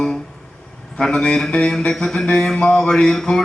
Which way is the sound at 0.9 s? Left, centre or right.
Centre.